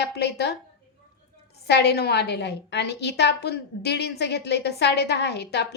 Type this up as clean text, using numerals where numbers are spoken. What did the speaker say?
आपलं इथं 9.5 आलेलं आहे आणि इथं आपण 1.5 इंच घेतलं, इथं 10.5 आहे, तर आपलं.